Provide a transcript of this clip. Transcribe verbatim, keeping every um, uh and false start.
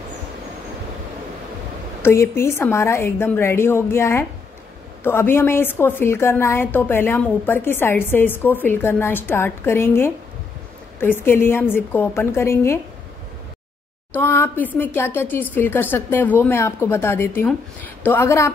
तो ये पीस हमारा एकदम रेडी हो गया है। तो अभी हमें इसको फिल करना है। तो पहले हम ऊपर की साइड से इसको फिल करना स्टार्ट करेंगे। तो इसके लिए हम जिप को ओपन करेंगे। तो आप इसमें क्या क्या चीज़ फिल कर सकते हैं वो मैं आपको बता देती हूँ। तो अगर आप